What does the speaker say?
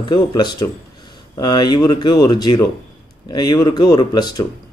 +2, இவருக்கு ஒரு 0, இவருக்கு ஒரு +2.